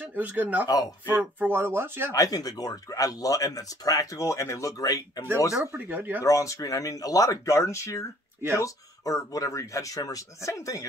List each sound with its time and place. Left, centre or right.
0.0 s speech: right
2.1 s speech: left
5.7 s speech: right
6.2 s speech: left